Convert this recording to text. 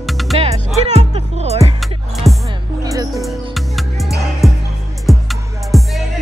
Bash, get off the floor. Not him. He does too much.